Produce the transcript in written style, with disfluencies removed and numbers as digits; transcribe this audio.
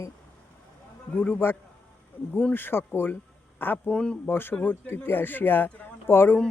গুরুবাক গুণ সকল আপন বশবর্তীতে আসিয়া পরম।